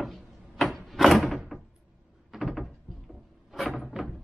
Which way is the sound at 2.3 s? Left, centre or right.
Centre.